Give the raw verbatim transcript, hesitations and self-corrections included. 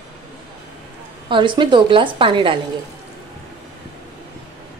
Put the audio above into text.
और इसमें दो ग्लास पानी डालेंगे।